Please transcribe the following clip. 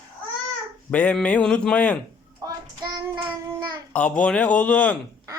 Beğenmeyi unutmayın. Abone olun.